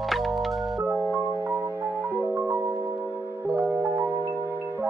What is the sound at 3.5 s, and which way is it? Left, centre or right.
Music, right.